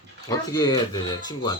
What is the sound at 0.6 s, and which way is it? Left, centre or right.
Speech, centre.